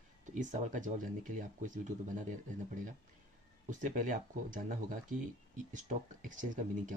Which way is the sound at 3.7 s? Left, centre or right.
Right.